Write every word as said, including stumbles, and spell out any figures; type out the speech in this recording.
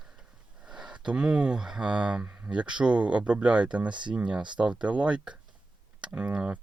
Тому, е, якщо обробляєте насіння, ставте лайк. М,